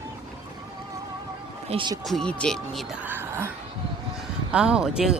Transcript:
89일째입니다. 아, 어제.